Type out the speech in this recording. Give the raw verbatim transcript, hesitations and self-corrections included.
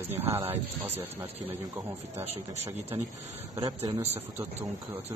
A háláit azért, mert kimegyünk a honfitársainknak segíteni. A reptéren összefutottunk a.